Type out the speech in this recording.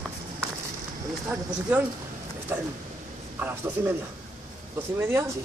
¿Dónde está? ¿Qué posición? Está a las 12:30. ¿12:30? Sí.